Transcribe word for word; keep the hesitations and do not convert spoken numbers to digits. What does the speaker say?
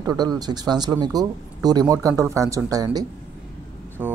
Total six ఫ్యాన్స్లో మీకు two remote control fans ఉంటాయండి. So.